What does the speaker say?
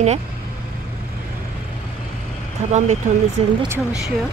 Yine taban betonun üzerinde çalışıyor.